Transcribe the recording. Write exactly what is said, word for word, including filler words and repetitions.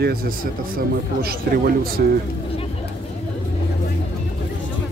Здесь это самая площадь революции.